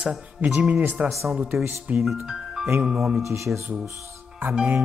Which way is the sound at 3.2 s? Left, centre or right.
Right.